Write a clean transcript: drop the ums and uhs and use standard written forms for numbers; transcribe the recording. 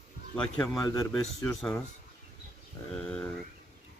Lakenvelder besliyorsanız.